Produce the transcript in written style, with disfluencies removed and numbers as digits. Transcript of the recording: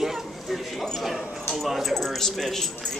Hold on to her especially.